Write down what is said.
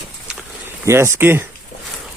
Eski.